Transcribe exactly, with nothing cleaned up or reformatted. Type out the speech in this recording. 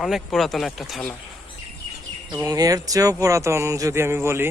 অনেক পুরাতন একটা থানা, এবং এর চেয়েও পুরাতন যদি আমি বলি।